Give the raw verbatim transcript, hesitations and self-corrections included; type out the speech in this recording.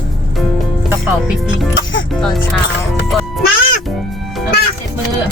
กระเป๋าปิกนิกตอนเช้า เช็ดมือ